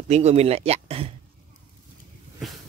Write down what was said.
Tiếng của mình là dạ.